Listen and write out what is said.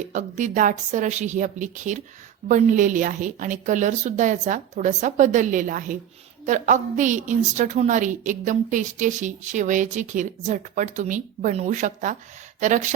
अगदी दाटसर अशी ही आपली खीर बनलेली आहे आणि कलरसुद्धा याचा थोडासा बदललेला आहे. तर अगदी इन्स्टंट होणारी एकदम टेस्टी अशी शेवयाची खीर झटपट तुम्ही बनवू शकता. तर रक्षा.